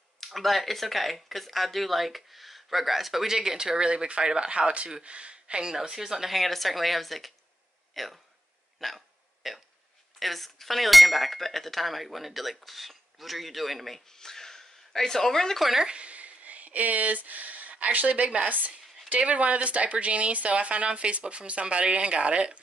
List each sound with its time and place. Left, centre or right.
0.2 s cutlery: centre; by 3.9 s right
3.9 s speech: right
5.8 s a woman's voice: centre
6.3 s cutlery: centre
7.9 s speech: centre
8.7 s hiccup: centre
9.4 s cutlery: centre
14.1 s a sound: centre
15.0 s speech: centre
15.9 s speech: right
19.0 s speech: right